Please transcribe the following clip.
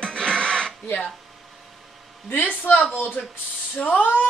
Yeah. This level took so